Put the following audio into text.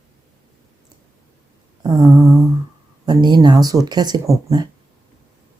วันนี้หนาวสุดแค่16นะ